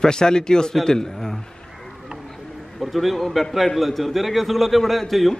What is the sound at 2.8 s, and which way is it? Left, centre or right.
A man's voice, centre.